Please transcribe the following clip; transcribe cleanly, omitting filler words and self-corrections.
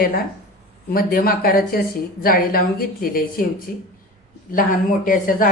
याला मध्यम आकाराची अशी जाळी लावून घेतलेली आहे शेवची, लहान मोठ्या अशा जाळी.